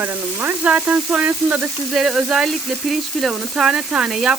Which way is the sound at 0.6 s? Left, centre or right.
Right.